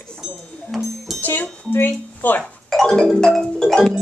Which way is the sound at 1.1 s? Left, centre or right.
Left.